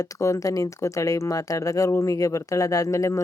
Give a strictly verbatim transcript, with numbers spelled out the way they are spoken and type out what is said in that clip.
ಹತ್ಕೊಂತ ನಿಂತ್ಕೋತಾಳೆ. ಮಾತಾಡಿದಾಗ ರೂಮಿಗೆ ಬರ್ತಾಳೆ. ಅದಾದಮೇಲೆ.